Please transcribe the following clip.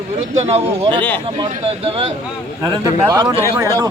ವಿರುದ್ಧ ನಾವು ಹೋರಾಟವನ್ನು ಮಾಡ್ತಾ ಇದ್ದೇವೆ. ಭಾರತೀಯ ಜನತಾ.